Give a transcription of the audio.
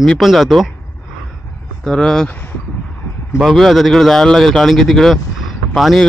मी पण जातो. तर बघूया आता तिकडे जायला लागेल, कारण की तिकडं पाणी.